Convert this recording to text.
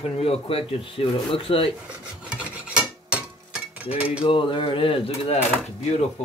Real quick just to see what it looks like. There you go, there it is. Look at that. That's a beautiful.